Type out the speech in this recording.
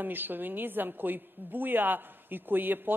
I šovinizam koji buja i koji je